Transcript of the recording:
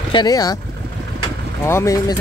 แค่นี้เหรอ อ๋อมี